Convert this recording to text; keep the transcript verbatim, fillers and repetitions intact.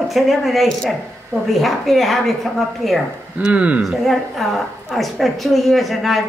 To them, and they said, "We'll be happy to have you come up here." Mm. So that uh, I spent two years and nine.